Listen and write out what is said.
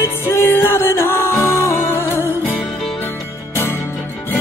Sweet loving arms.